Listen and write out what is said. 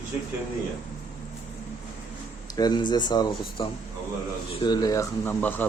Pişir kendin ye. Elinize sağlık ustam. Allah razı olsun. Şöyle yakından bakalım.